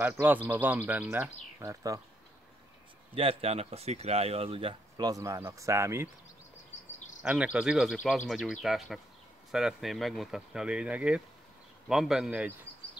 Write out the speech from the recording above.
Bár plazma van benne, mert a gyertyának a szikrája az ugye plazmának számít. Ennek az igazi plazmagyújtásnak szeretném megmutatni a lényegét. Van benne egy